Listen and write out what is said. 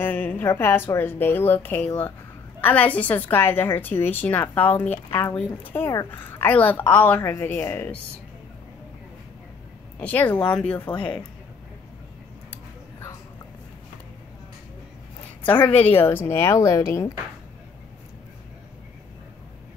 And her password is Dayla Kayla. I'm actually subscribed to her too. If she not follow me, I don't even care. I love all of her videos. And she has long, beautiful hair. So her video is now loading.